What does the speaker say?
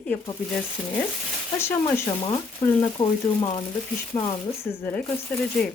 Yapabilirsiniz. Aşama aşama fırına koyduğum anı ve pişme anını sizlere göstereceğim.